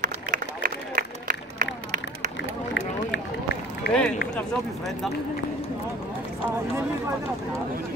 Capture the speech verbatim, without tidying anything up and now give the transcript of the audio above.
Eh, la più fredda.